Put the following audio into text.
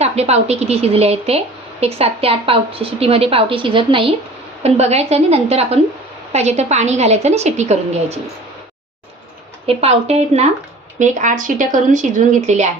आपले पावटे किती शिजले आहेत ते. एक 7 ते 8 शिटीमध्ये पावटे शिजत नाहीत, पण बघायचं आणि नंतर आपण पाहिजे तर पाणी घालायचं आणि शिटी करून घ्यायची. हे पावटे आहेत ना, मी एक 8 शिट्या करून शिजवून घेतलेले आहेत.